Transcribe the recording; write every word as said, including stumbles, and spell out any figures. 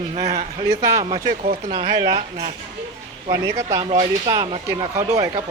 นะฮะลิซ่ามาช่วยโฆษณาให้แล้วนะ วันนี้ก็ตามรอยลิซ่ามากินกับเขาด้วยครับผม